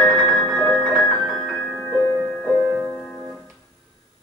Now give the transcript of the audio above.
(no speech)